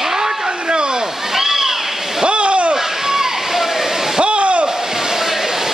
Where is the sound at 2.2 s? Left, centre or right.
Right.